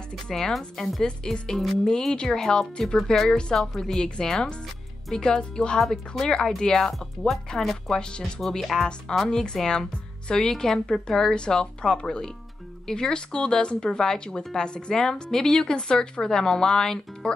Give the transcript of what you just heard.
Exams, and this is a major help to prepare yourself for the exams because you'll have a clear idea of what kind of questions will be asked on the exam so you can prepare yourself properly. If your school doesn't provide you with past exams, maybe you can search for them online or